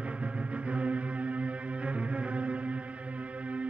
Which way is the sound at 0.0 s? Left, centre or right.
Right.